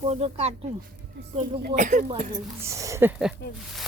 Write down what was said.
બધું કાઢું, પેલું બધું બધું.